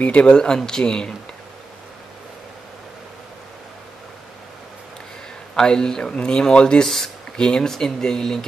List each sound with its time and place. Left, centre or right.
0.0 s speech: left
5.6 s speech: centre